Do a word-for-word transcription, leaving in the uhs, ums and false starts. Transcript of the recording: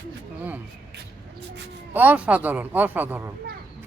হুম, অসাধারণ অসাধারণ।